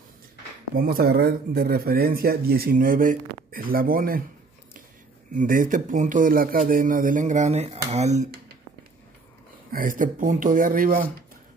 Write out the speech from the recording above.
Vamos a agarrar de referencia 19 eslabones. De este punto de la cadena del engrane a este punto de arriba.